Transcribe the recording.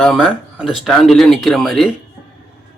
வராமல் அந்த ஸ்டாண்டிலே நிற்கிற மாதிரி.